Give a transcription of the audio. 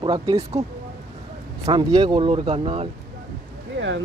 Por Atlixco, San Diego, Lorganal.